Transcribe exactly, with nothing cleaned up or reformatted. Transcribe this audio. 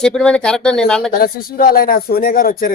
చెప్పినవన్నీ కరెక్ట్ నేను అన్న. తన శిష్యురాలైన సోనియా గారు వచ్చారు.